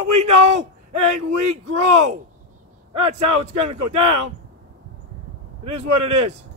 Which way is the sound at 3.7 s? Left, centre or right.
Right.